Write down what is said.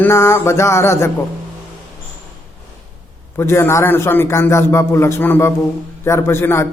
એમના બધા આરાધકો પૂજ્ય નારાયણ સ્વામી, કાનદાસ બાપુ, લક્ષ્મણ બાપુ, ત્યાર પછીના.